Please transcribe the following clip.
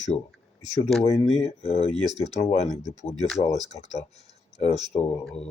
Еще до войны, если в трамвайных депо держалось как-то, что